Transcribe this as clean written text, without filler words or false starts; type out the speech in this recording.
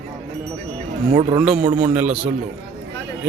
రెండు 3 3 నెలల సుళ్ళు.